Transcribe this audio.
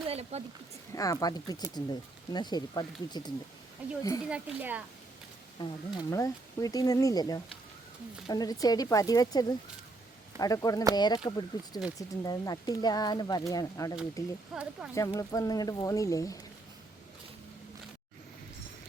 പതിപ്പിച്ച്. ആ, പതിപ്പിച്ചിട്ടുണ്ട്. എന്നാൽ ശരി, പതിപ്പിച്ചിട്ടുണ്ട്. അയ്യോ, ചെടി നട്ടില്ല. ആ, അത് നമ്മൾ വീട്ടിൽ നിന്നില്ലല്ലോ. അതുകൊണ്ടൊരു ചെടി പതിവെച്ചത് അവിടെ കൊടുന്ന് വേരൊക്കെ പിടിപ്പിച്ചിട്ട് വെച്ചിട്ടുണ്ട്. അത് നട്ടില്ല എന്ന് പറയാണ് അവിടെ വീട്ടിൽ. പക്ഷെ നമ്മളിപ്പോൾ ഒന്നും ഇങ്ങോട്ട് പോകുന്നില്ലേ.